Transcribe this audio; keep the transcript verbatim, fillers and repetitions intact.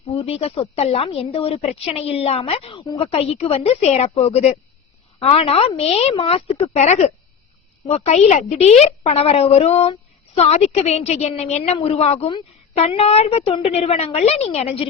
பூர்வீக சொத்தெல்லாம் எந்த ஒரு பிரச்சனை இல்லாம உங்க கைக்கு வந்து சேரப்போகுது. ஆனா மே மாசத்துக்கு பிறகு உங்க கையில திடீர் பணவரவு வரும். சாதிக்க வேண்டிய எண்ணம் எண்ணம் உருவாகும். தன்னார்வ தொண்டு நிறுவனங்கள்ல நீங்க இணைஞ்சிருப்பீங்க.